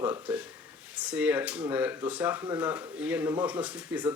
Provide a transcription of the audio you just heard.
Ці досягнення є не можна стільки.